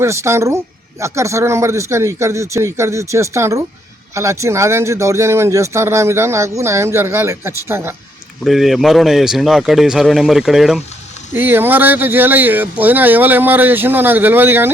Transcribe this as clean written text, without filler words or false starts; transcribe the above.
చేస్తాండ్రు. అక్కడ survey number తీసుకొని ఇక్కడ చేస్తాండ్రు. అలా వచ్చి నాదాంచి దౌర్జన్యం చేస్తారు నా మీద. నాకు న్యాయం జరగాలి ఖచ్చితంగా. ఇప్పుడు ఇది ఎంఆర్ఓనే చేసిండు, అక్కడ ఈ సర్వే నెంబర్ ఇక్కడ వేయడం. ఈ ఎంఆర్ఐ అయితే చేయలే, పోయినా ఎవరు ఎంఆర్ఐ చేసిండో నాకు తెలియదు కానీ.